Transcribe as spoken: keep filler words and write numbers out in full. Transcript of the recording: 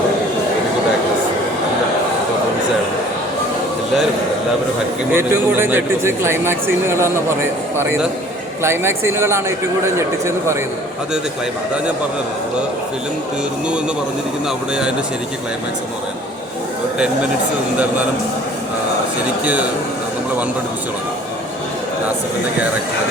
Very good actors. നല്ല performance ആയിരുന്നു. എല്ലാവരും എല്ലാവരും ഹക്കീം. ഏറ്റവും കൂടുതൽ ഞെട്ടിച്ച് ക്ലൈമാക്സ് സീനുകളാണെന്ന് പറയ പറയുന്നത്. ക്ലൈമാക്സ് സീനുകളാണ് ഏറ്റവും കൂടുതൽ ഞെട്ടിച്ചെന്ന് പറയുന്നത്. അതെ അതെ ക്ലൈമാക്സ്, അതാ ഞാൻ പറഞ്ഞത്. നമ്മൾ ഫിലിം തീർന്നു എന്ന് പറഞ്ഞിരിക്കുന്ന അവിടെ അതിന്റെ ശരിക്ക് ക്ലൈമാക്സ് എന്ന് പറയുന്നത്. ഒരു ടെൻ മിനിറ്റ്സ് എന്തായിരുന്നാലും ആ, ശരിക്ക് നമ്മളെ വണ്ടടിപ്പിച്ച് കളഞ്ഞു ആസിഫിന്റെ ക്യാരക്ടർ.